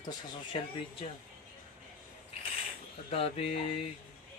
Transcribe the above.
Ito sa social media. Ang daming